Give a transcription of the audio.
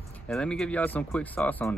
And let me give y'all some quick sauce on